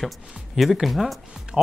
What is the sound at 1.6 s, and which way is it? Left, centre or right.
Speech, right.